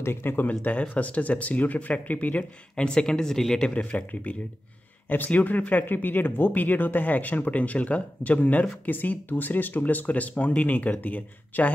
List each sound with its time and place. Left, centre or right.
0.0 s speech: left
0.5 s speech: left; by 3.6 s centre
3.6 s speech: centre